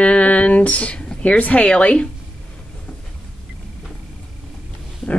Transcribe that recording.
And here's Haley. All